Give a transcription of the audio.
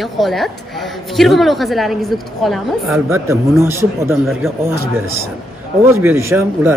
Holat. Fikr va mulohazalaringizni kutib qolamiz. Albatta, munosib odamlarga ovoz berishsin. Ovoz berish ham ular.